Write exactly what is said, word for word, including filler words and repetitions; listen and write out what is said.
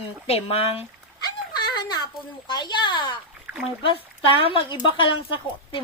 Timang. Anong hahanapon mo kaya? May basta, mag-iba ka lang sa ko.